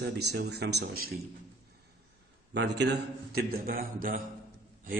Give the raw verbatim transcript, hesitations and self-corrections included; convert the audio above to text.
بيساوي خمسة وعشرين. بعد كده تبدأ بقى ده.